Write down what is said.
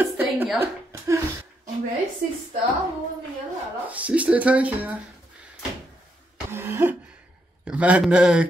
Stänga. Okej, sista våningen här då. Sista etagen, ja. Men.